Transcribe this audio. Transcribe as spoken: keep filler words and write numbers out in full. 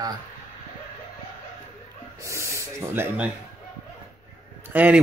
It's not letting me. Anyway.